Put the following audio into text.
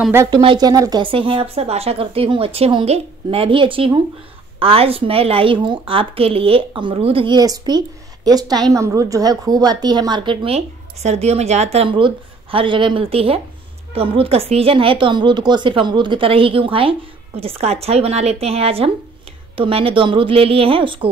Welcome back to my channel. कैसे हैं आप सब? आशा करती हूँ अच्छे होंगे। मैं भी अच्छी हूँ। आज मैं लाई हूँ आपके लिए अमरूद की रेसिपी। इस टाइम अमरूद जो है खूब आती है मार्केट में। सर्दियों में ज़्यादातर अमरूद हर जगह मिलती है। तो अमरूद का सीज़न है, तो अमरूद को सिर्फ अमरूद की तरह ही क्यों खाएं, कुछ इसका अच्छा भी बना लेते हैं आज हम। तो मैंने 2 अमरूद ले लिए हैं, उसको।